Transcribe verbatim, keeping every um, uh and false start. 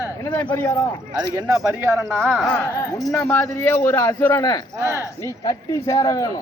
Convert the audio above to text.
என்னதான் பரிகாரம்? அதுக்கு என்ன பரிகாரம்னா, உன்ன மாதிரியே ஒரு அசுரனை நீ கட்டி சேர வேணும்.